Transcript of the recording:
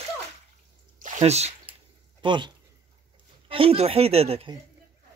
اش بول، حيدو حيد هذاك، حيد.